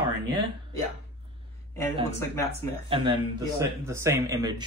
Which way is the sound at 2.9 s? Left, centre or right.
Centre.